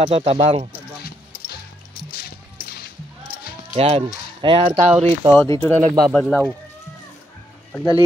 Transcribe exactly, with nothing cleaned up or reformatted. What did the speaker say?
Ito, tabang. Tabang. Yan. Kaya ang tao rito, dito na nagbabanlaw. Pag naligo